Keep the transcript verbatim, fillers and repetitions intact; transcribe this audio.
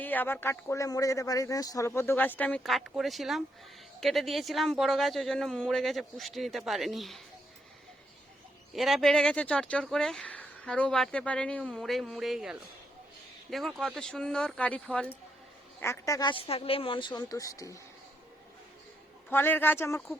আবার কাট করলে মরে যেতে পারে। স্থলপদ্ম গাছটা আমি কাট করেছিলাম, কেটে দিয়েছিলাম, বড় গাছ, ওই জন্য মরে গেছে, পুষ্টি নিতে পারেনি। এরা বেড়ে গেছে চটচট করে, আর ও বাড়তে পারেনি, মরে মরেই গেল। দেখুন কত সুন্দর কারি ফল। একটা গাছ থাকলেই মন সন্তুষ্টি। ফলের গাছ আমার খুব।